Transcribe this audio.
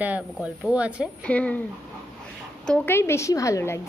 গল্পও আছে। তোকেই বেশি ভালো লাগছে।